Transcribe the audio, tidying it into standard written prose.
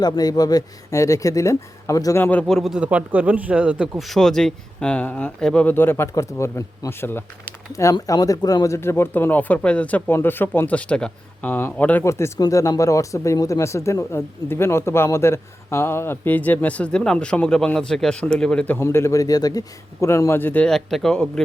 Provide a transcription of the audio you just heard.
আপনি এইভাবে রেখে দিলেন। আবার যখন আবার পরবর্তীতে পাঠ করবেন, তো খুব সহজেই এভাবে ধরে পাঠ করতে পারবেন মাশাআল্লাহ। আমাদের কোরআন মাজিদের বর্তমানে অফার প্রাইস হচ্ছে 1550 টাকা। অর্ডার করতে স্ক্রিন দেওয়ার নাম্বারে হোয়াটসঅ্যাপ বা ইমোতে মেসেজ দিবেন অথবা আমাদের পেজে মেসেজ দেবেন। আমরা সমগ্র বাংলাদেশে ক্যাশ অন ডেলিভারিতে হোম ডেলিভারি দিয়ে থাকি। কোরআন মাজিদে 1 টাকা অগ্রিম।